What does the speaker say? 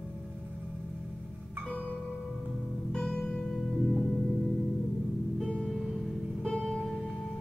(no speech)